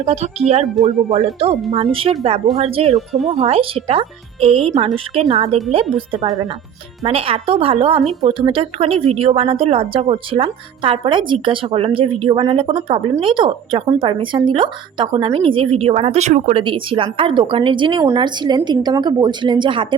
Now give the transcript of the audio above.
কথা কি আর বলবো বলো তো, মানুষের ব্যবহার যে এরকমও হয় সেটা এই মানুষকে না দেখলে বুঝতে পারবে না। মানে এত ভালো। আমি প্রথমে তো একটুখানি ভিডিও বানাতে লজ্জা করছিলাম, তারপরে জিজ্ঞাসা করলাম যে ভিডিও বানালে কোনো প্রবলেম নেই তো? যখন পারমিশন দিল তখন আমি নিজেই ভিডিও বানাতে শুরু করে দিয়েছিলাম। আর দোকানের যিনি ওনার ছিলেন তিনি তো আমাকে বলছিলেন যে হাতে